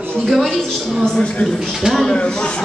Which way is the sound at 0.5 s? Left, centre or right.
Centre.